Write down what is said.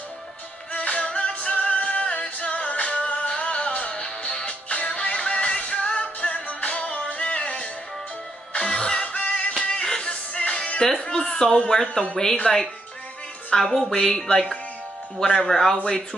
This was so worth the wait. Like, I will wait, like, whatever. I'll wait 2